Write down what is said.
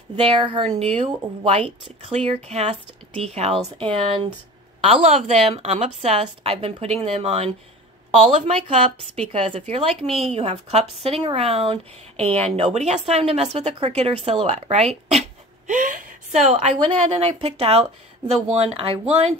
They're her new white Clearcast decals, and I love them. I'm obsessed. I've been putting them on all of my cups because if you're like me, you have cups sitting around and nobody has time to mess with a Cricut or Silhouette, right? So I went ahead and I picked out the one I want.